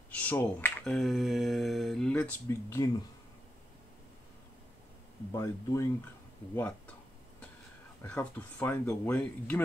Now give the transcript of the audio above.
So let's begin by doing what? I have to find a way.